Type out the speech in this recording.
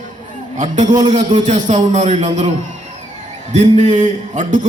అడ్డగోలుగా దోచేస్తా ఉన్నారు వీళ్ళందరూ. దీన్ని అడ్డుకో.